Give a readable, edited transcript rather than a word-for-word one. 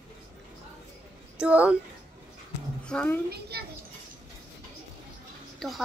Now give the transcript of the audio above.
तो हम।